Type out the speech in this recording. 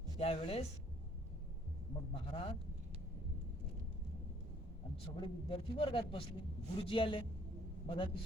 त्यावेळेस मग महाराज आणि सगळे विद्यार्थी वर्गात बसले. गुरुजी आले मधाती.